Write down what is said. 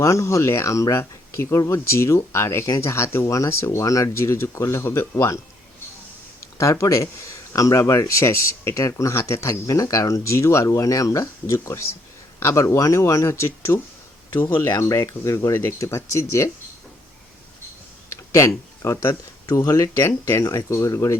1 হলে আমরা কি করব? 0, আর এখানে যে হাতে 1 আছে, 1 আর 0 যোগ করলে হবে 1। তারপরে আমরা আবার শেষ, এটার কোনো হাতে থাকবে না, কারণ 0 আর 1-এ আমরা যোগ করছি। আবার 1-এ 1 হচ্ছে 2, 2 হলে আমরা এককের গড়ে দেখতে পাচ্ছি যে 10, অর্থাৎ 2 হলে 10, 10 এককের গড়ে।